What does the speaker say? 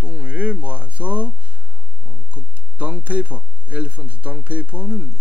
똥을 모아서 그 dung paper, elephant dung paper는.